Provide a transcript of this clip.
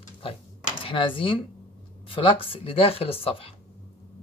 طيب إحنا عايزين flux لداخل الصفحة.